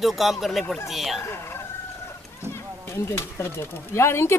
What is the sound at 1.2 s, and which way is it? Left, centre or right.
Speech, left.